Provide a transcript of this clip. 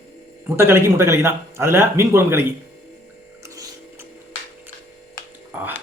முட்டை கலக்கி, முட்டை கலக்கி தான். அதில் மீன் குழம்பு கலக்கி.